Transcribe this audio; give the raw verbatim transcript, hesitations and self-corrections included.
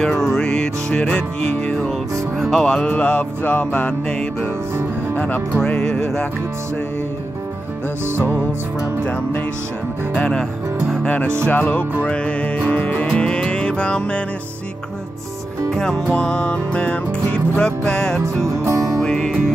Reach it, it yields. Oh, I loved all my neighbors, and I prayed I could save their souls from damnation and a, and a shallow grave. How many secrets can one man keep? Prepare to weep.